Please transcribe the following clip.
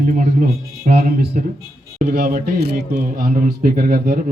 మడుగులో ప్రారంభిస్తారు కాబట్టి మీకు ఆనరబుల్ స్పీకర్ గారి ద్వారా.